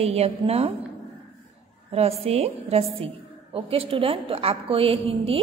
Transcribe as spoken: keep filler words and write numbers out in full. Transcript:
यज्ञ, र से रस्सी। ओके स्टूडेंट, तो आपको ये हिंदी।